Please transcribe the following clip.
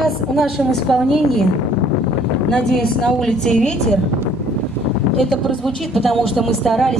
В нашем исполнении, надеюсь, на улице ветер, это прозвучит, потому что мы старались.